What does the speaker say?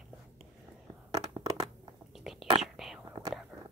You can use your nail or whatever.